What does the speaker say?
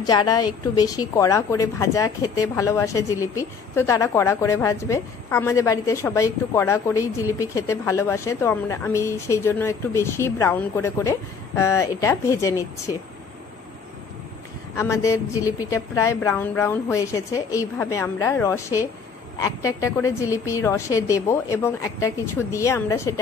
যারা একটু বেশি কড়া করে ভাজা খেতে ভালোবাসে জিলিপি, তো তারা কড়া করে ভাজবে। আমাদের বাড়িতে সবাই একটু কড়া করেই জিলিপি খেতে ভালোবাসে, তো আমি সেই জন্য একটু বেশি ব্রাউন করে করে এটা ভেজে নিচ্ছি। আমাদের জিলিপিটা প্রায় ব্রাউন ব্রাউন হয়ে এসেছে। এইভাবে আমরা রসে একটা একটা করে জিলিপি রসে দেব এবং একটা কিছু দিয়ে আমরা সেটা।